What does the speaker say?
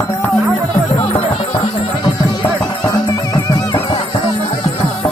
(no speech)